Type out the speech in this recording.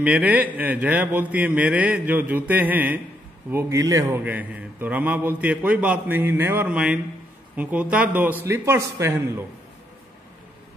मेरे जया बोलती है मेरे जो जूते हैं वो गीले हो गए हैं। तो रमा बोलती है कोई बात नहीं, नेवर माइंड, उनको उतार दो, स्लीपर्स पहन लो।